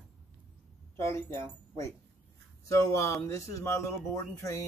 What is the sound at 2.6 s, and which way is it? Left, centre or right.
Speech, left.